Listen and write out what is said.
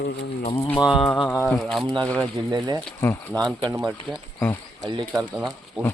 ನಮ್ಮ ರಾಮನಗರ ಜಿಲ್ಲೆಯಲ್ಲಿ ನಾನು ಕಂಡು ಮಟ್ಟಿಗೆ ಹಳ್ಳಿಕಾರ್ತನ.